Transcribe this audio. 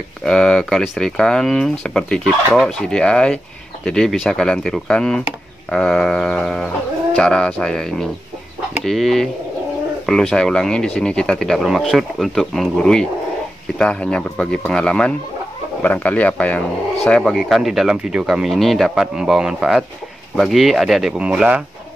Kelistrikan seperti Kipro, CDI. Jadi bisa kalian tirukan cara saya ini. Jadi perlu saya ulangi, di sini kita tidak bermaksud untuk menggurui, kita hanya berbagi pengalaman. Barangkali apa yang saya bagikan di dalam video kami ini dapat membawa manfaat bagi adik-adik pemula.